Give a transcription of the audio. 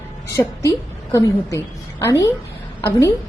शक्ती कमी होते आणि अग्नी.